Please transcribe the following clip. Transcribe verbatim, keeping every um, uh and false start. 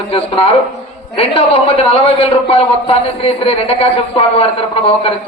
చేస్తున్నారు. రెండో బహుమతి నలభై వేల రూపాయల మొత్తాన్ని శ్రీ శ్రీ రెండకాశం స్వామి వారి తరపున బహుకరిస్తున్నారు.